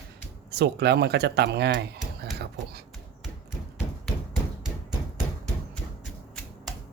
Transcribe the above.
สุกแล้วมันก็จะตำง่ายนะครับผม